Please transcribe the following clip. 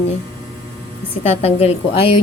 Niya. Kasi tatanggalin ko. Ayaw.